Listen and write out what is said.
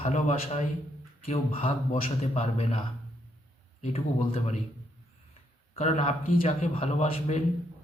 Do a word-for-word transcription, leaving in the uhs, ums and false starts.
ভালোবাসায় কেউ ভাগ বসাতে পারবে না, এটুকু বলতে পারি। কারণ আপনি যাকে ভালোবাসবেন।